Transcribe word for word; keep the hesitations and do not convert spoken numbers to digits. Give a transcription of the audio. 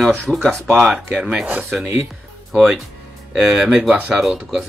Lucas Parker megköszöni, hogy megvásároltuk az.